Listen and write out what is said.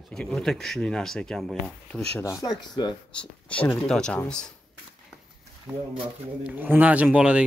Lekin o'ta kuchli narsa ekan bu ham turishidan. 8ta. Tishini bitta ochamiz. Xunajin boladek.